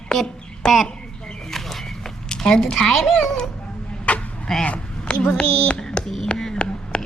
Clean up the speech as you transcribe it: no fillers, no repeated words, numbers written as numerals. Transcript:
เจ็ด แปด แถวสุดท้ายนะ แปด อีบุรี สาม สี่ ห้า หก เจ็